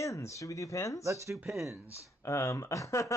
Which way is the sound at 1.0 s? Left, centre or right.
Right.